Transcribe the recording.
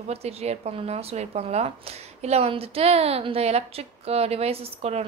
பேர் திட்டிகிட்டே இருப்பாங்கன்னா சொல்லியிருப்பாங்களா? இல்லை வந்துட்டு இந்த எலக்ட்ரிக் டிவைசஸ் கூட.